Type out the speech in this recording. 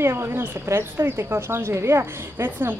Evo, vi nam se predstavite kao član žirija. Recite nam